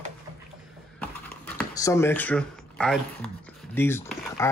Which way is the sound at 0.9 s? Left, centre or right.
Centre.